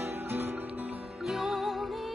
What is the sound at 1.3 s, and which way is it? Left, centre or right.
Music, centre.